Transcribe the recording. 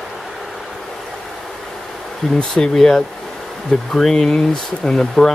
You can see we had the greens and the